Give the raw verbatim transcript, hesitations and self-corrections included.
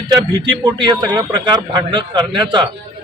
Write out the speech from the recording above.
त्या भीतीपोटी हे सगळे प्रकार भांडणं करण्याचा.